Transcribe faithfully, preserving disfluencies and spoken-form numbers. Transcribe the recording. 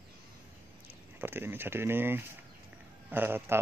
Seperti ini. Jadi ini eh,